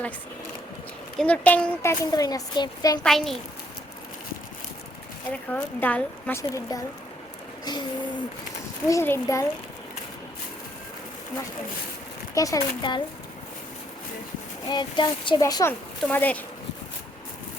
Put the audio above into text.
লাগছে, কিন্তু ট্যাংটা কিনতে পারিনি আজকে, ট্যাং পাইনি। এই দেখো ডাল, মাসুরির ডাল, মুসুরির ডাল, কেশারির ডাল, এটা হচ্ছে বেসন তোমাদের।